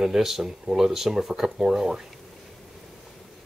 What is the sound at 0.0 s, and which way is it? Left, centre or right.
Speech, centre.